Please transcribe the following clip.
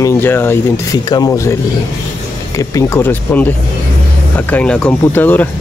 Ya identificamos el qué pin corresponde acá en la computadora.